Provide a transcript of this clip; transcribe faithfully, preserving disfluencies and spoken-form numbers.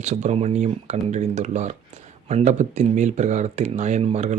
சுப்பிரமணியம் கண்டறிந்துள்ளார். மண்டபத்தின் மேல் பிரகாரத்தில் நாயன்மார்கள்.